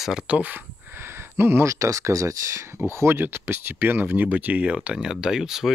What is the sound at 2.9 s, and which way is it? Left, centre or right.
Speech, right.